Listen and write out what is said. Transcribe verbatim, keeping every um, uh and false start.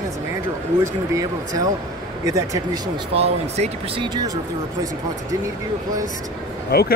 As a manager, are always gonna be able to tell if that technician was following safety procedures or if they were replacing parts that didn't need to be replaced. Okay.